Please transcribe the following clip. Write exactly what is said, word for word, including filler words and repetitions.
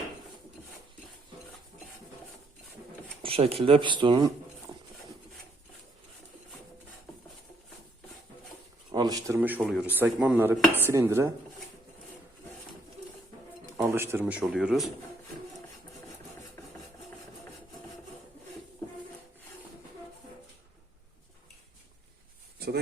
Bu şekilde pistonun alıştırmış oluyoruz. Segmanları silindire alıştırmış oluyoruz.